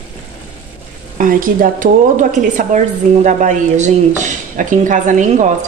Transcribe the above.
Ai, que dá todo aquele saborzinho da Bahia, gente. Aqui em casa nem gosto.